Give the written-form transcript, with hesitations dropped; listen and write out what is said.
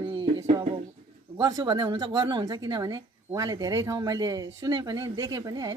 अनि यसो अब गर्छु भन्दै हुनुहुन्छ, गर्नुहुन्छ, किनभने उहाँले धेरै ठाउँ मैले सुने पनि देखेँ पनि होइन।